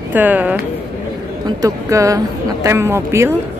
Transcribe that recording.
Untuk ke ngetem mobil.